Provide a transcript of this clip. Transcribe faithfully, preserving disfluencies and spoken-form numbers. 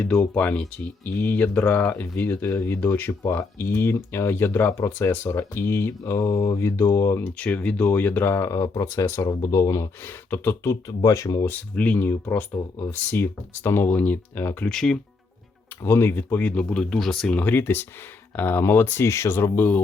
Відеопам'яті, і ядра ві- відеочіпа, і е, ядра процесора, і е, відео чи відеоядра е, процесора вбудованого. Тобто тут бачимо ось в лінію просто всі встановлені е, ключі. Вони, відповідно, будуть дуже сильно грітись. Е, Молодці, що зробили.